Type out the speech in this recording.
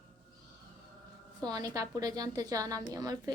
So অনেক আপুরা জানতে চান আমি আমার।